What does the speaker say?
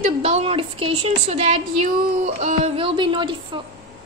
The bell notification so that you will be notified.